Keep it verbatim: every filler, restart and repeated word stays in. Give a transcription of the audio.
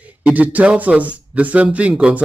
It tells us the same thing concerning.